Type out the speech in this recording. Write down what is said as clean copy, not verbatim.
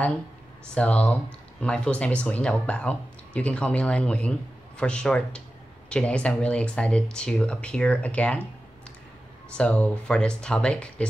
So, my full name is Nguyễn Đào Quốc Bảo. You can call me Lan Nguyễn for short. Today, I'm really excited to appear again. So, for this topic, this